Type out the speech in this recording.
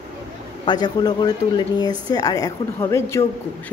পাজাকুলো করে তুলে নিয়ে এসছে। আর এখন হবে যজ্ঞ।